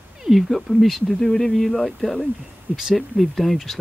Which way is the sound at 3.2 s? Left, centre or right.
Centre.